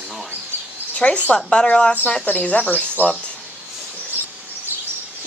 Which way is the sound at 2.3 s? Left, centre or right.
Left.